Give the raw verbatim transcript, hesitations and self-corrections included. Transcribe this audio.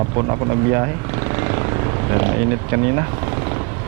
Hapon ako nagbiyahe. Dahil mainit kanina.